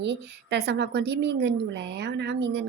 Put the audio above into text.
แต่สำหรับคนที่มีเงินอยู่แล้วนะมีเงิน